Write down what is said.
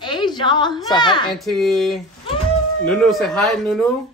Say hi, Auntie. Nunu, say hi, Nunu.